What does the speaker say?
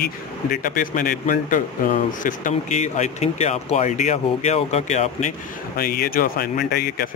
Database management system की I think कि आपको आइडिया हो गया होगा कि आपने ये जो असाइनमेंट है ये कैसे।